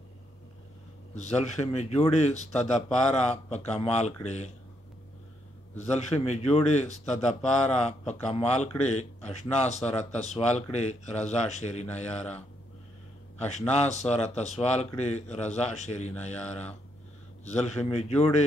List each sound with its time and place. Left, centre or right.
1.1 s speech: left
5.8 s speech: left
13.4 s speech: left